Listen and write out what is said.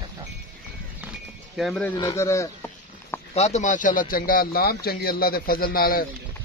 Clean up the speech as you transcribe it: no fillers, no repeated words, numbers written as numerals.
کیمرے دی نظر ہے۔ قد ماشاءاللہ چنگا، لام چنگی اللہ دے فضل نال۔